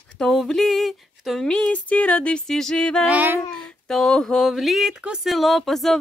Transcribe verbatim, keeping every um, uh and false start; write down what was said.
Хто в лі, хто в місті родився і живе, того влітку село позове.